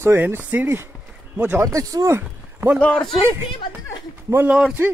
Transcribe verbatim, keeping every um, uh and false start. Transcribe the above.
सो हेर्नु सिँढी, म झर्दैछु, म लड्छु, म लड्छु।